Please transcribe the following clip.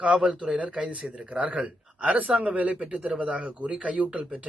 காவல்துறையினர் கைது செய்திருக்கிறார்கள். அரசாங்க வேலை பெற்றுத் தருவதாக கூறி கையூட்டல் பெற்ற